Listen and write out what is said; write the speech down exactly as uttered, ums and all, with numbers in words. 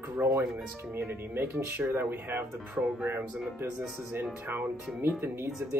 Growing this community, making sure that we have the programs and the businesses in town to meet the needs of the